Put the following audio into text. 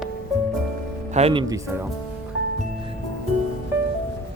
다현님도 있어요.